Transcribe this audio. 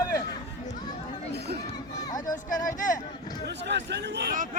Haydi Özkan haydi. Özkan senin var.